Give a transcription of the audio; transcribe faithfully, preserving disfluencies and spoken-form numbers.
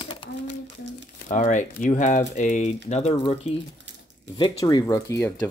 Only the All right, you have a, another rookie, victory rookie of